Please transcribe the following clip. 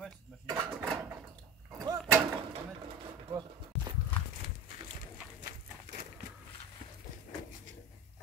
Cette machine. Quoi?